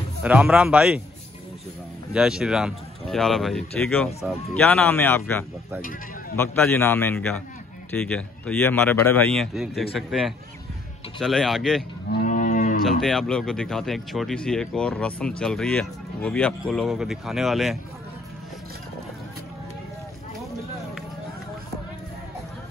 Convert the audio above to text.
राम राम भाई, जय श्री राम। क्या हाल है भाई, ठीक हो? क्या नाम है आपका? भक्ता जी। भक्ता जी नाम है इनका, ठीक है। तो ये हमारे बड़े भाई हैं, देख सकते हैं। तो चले आगे चलते हैं, आप लोगों को दिखाते हैं। एक छोटी सी एक और रस्म चल रही है, वो भी आपको लोगों को दिखाने वाले हैं।